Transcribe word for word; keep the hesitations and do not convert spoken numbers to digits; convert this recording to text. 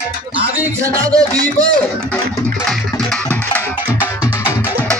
آ وی کھنہ توں دیپ۔